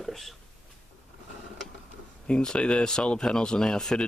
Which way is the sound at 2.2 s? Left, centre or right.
Left.